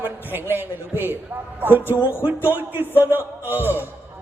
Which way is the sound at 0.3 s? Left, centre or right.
Right.